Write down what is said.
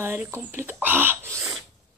È complicato. Ah!